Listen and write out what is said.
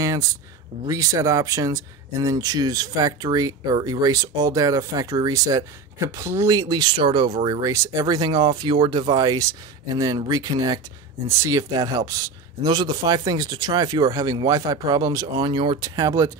Advanced reset options, and then choose factory or erase all data, factory reset. Completely start over, erase everything off your device, and then reconnect and see if that helps. And those are the 5 things to try if you are having Wi-Fi problems on your tablet.